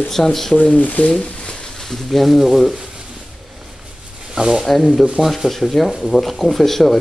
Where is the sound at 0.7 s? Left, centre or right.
Left.